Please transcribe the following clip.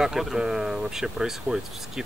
Как это вообще происходит? В скид?